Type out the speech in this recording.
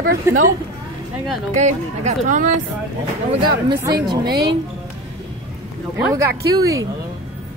No? I got no. Okay, I got Thomas. And we got Miss St. Germain. And we got Kiwi.